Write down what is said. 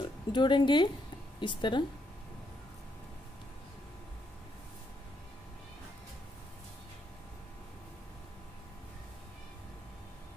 जोड़ेंगे इस तरह।